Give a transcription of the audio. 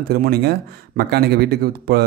திரும்ப நீங்கள் மெக்கானிக்கை வீட்டுக்கு.